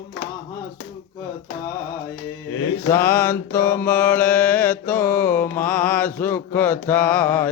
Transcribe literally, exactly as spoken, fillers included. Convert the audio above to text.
મહાસુખ થાય. સંતો મળે તો મહાસુખ થાય.